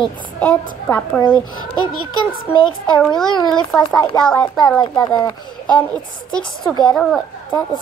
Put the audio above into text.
Mix it properly. You can mix it really, really fast like that, like that, like that, and it sticks together like that.